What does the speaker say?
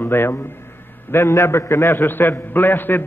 Them. Then Nebuchadnezzar said, "Blessed